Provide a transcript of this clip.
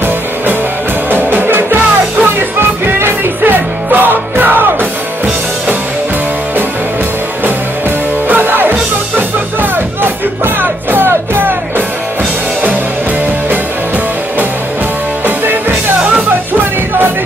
Your dad caught you smoking and he said, fuck no! But I hypocrite sometimes like you patch a day. Living at home at 29.